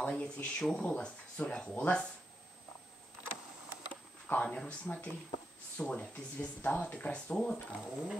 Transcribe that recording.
Молодец, еще голос. Соля, голос. В камеру смотри. Соля, ты звезда, ты красотка. О.